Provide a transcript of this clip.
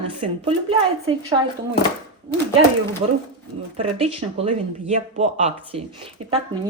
Син полюбляє цей чай, тому, ну, я його беру періодично, коли він є по акції. І так мені.